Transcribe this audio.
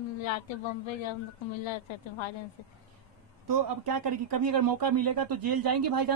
जाते बम्बई जब हम लोग को मिला था तो भाईजान से। तो अब क्या करेगी, कभी अगर मौका मिलेगा तो जेल जाएंगी भाईजान?